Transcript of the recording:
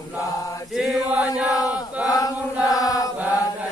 Jiwanya, bangunlah badannya.